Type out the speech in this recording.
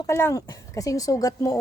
Ka lang. Kasi yung sugat mo.